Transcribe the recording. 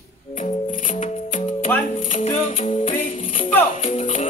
1, 2, 3, 4.